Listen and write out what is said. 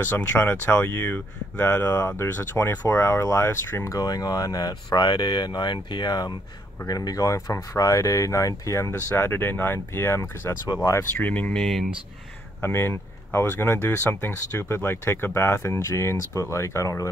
I'm trying to tell you that there's a 24-hour live stream going on at Friday at 9 p.m. We're going to be going from Friday 9 p.m. to Saturday 9 p.m. because that's what live streaming means. I mean, I was going to do something stupid like take a bath in jeans, but like I don't really